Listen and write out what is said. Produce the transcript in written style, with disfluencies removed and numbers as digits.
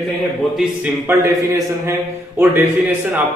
हैं। बहुत ही simple definition है और डेफिनेशन।